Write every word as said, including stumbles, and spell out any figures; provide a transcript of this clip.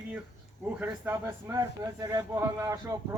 Їх у Христа безсмертного Царя Бога нашого.